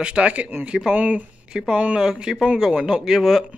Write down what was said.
Stack it and keep on, keep on, keep on going. Don't give up.